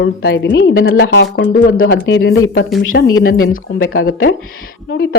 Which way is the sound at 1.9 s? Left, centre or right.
Left.